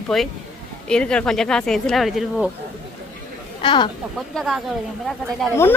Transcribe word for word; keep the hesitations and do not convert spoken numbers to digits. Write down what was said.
போய் இருக்கிற கொஞ்சம் காசையும் செலவழிச்சிட்டு போ. ஆ. கொஞ்சம் காசு. முந்நூறு.